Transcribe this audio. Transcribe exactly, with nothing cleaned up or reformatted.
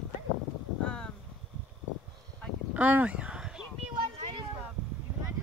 Um, I can. Oh my gosh. Give me one too.